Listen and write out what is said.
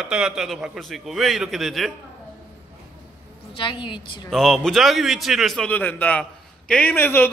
왔다 갔다도 바꿀 수 있고. 왜 이렇게 되지? 무작위 위치를. 무작위 위치를 써도 된다. 게임에서도.